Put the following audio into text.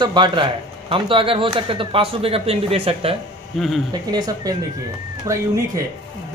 सब बांट रहा है। हम तो अगर हो सकता है तो 5 रुपये का पेन भी दे सकता है, लेकिन ये सब पेन देखिए पूरा यूनिक है।